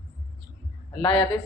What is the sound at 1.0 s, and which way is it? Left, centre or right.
Speech, left.